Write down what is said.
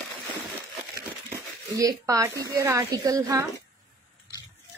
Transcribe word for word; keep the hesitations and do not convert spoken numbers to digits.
ये एक party wear article था।